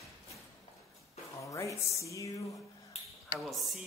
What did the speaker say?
All right, see you. I will see